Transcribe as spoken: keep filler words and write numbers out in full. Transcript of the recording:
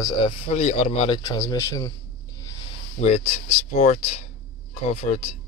Has a fully automatic transmission with sport, comfort,